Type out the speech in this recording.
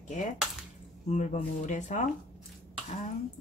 이렇게 버물버물해서.